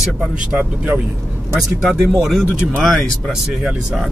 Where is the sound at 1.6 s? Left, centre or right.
Centre.